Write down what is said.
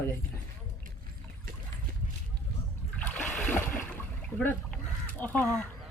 വിചാരിക്കുന്നത്. ഇവിടെ. ആഹാ.